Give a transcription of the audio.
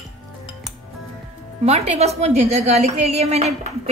1 tablespoon ginger garlic ले लिया मैंने।